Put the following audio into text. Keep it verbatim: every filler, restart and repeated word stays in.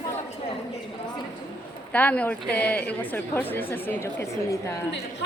다음에 올 때 이것을 볼 수 있었으면 좋겠습니다.